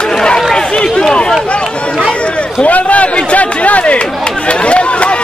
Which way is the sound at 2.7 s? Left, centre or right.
Left.